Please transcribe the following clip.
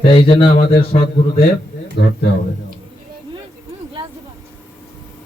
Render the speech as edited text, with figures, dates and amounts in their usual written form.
তাই এই জন্য আমাদের সদ্গুরুদেব ধরতে হবে।